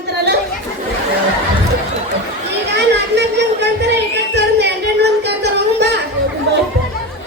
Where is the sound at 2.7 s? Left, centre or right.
Right.